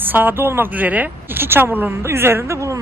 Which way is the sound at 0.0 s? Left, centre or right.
Centre.